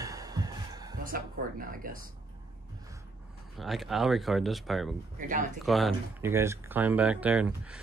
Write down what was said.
I'll stop recording now, I guess. I'll record this part. Here, Dominic, take your Go ahead. You guys climb back there and.